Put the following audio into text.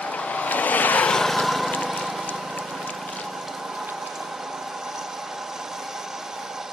(no speech)